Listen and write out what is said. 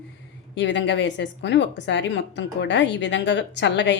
ఈ విధంగా వేసేసుకొని ఒక్కసారి మొత్తం కూడా ఈ విధంగా చల్లగా.